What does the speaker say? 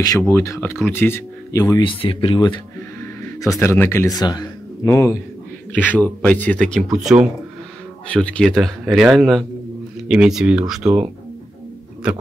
Легче будет открутить и вывести привод со стороны колеса. Но решил пойти таким путем. Все-таки это реально. Имейте в виду, что